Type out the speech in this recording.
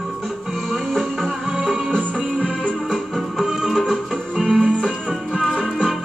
(no speech)